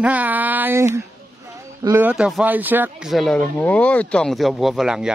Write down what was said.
หาย เหลือแต่ไฟแช็กเสียเลย โอ้ย จ้องเสียผัวฝรั่งอย่าง